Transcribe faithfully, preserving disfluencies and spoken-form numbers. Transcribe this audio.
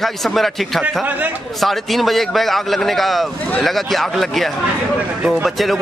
सब मेरा ठीक ठाक था। साढ़े तीन बजे एक बैग आग लगने का लगा कि आग लग गया है, तो बच्चे लोग।